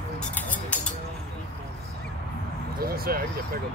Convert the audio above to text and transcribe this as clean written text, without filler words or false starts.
I was gonna say I can get pickleball.